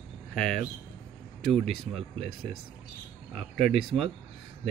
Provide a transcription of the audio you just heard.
have two decimal places. After decimal,